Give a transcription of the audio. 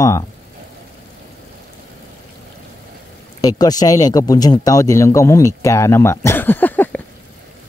Ê có sai là có bún chân tao thì lòng có muốn mì cà nó mà.